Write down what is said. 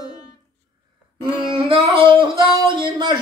دای.